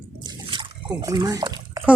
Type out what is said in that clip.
คงจริงไหม